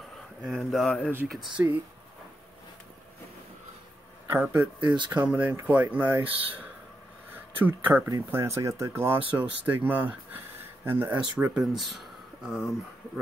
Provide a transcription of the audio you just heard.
And as you can see, carpet is coming in quite nice. Two carpeting plants. I got the Glossostigma and the S. Repens.